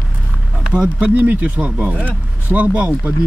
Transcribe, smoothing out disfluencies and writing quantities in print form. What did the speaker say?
Поднимите шлагбаум. Шлагбаум поднимите.